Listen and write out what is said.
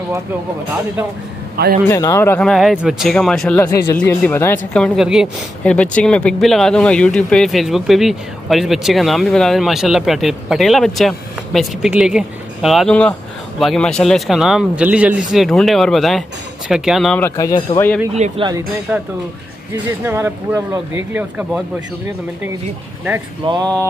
वो आप लोगों को बता देता हूँ। आज हमने नाम रखना है इस बच्चे का माशाल्लाह से। जल्दी जल्दी बताएं इसे कमेंट करके। इस बच्चे की मैं पिक भी लगा दूंगा यूट्यूब पे, फेसबुक पे भी, और इस बच्चे का नाम भी बता दें। माशाल्लाह पटेला बच्चा है, मैं इसकी पिक लेके लगा दूंगा। बाकी माशाल्लाह इसका नाम जल्दी जल्दी से ढूंढें और बताएं इसका क्या नाम रखा जाए। तो भाई अभी के लिए फ़िलहाल इतना ही था। तो जिस जिसने हमारा पूरा ब्लॉग देख लिया उसका बहुत बहुत शुक्रिया। तो मिलते हैं किसी नेक्स्ट ब्लॉग।